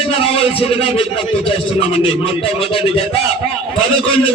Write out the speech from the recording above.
రావాల్సిందిగా విజ్ఞప్తి చేస్తున్నామండి. మొట్టమొదటి జత 11.